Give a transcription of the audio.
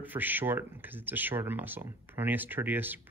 For short, because it's a shorter muscle. Peroneus tertius,